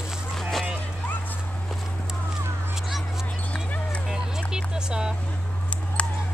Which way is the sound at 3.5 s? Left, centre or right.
Left.